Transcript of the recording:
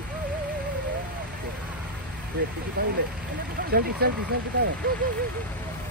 Weh, picture tayo, le. Selfie, selfie, selfie tayo.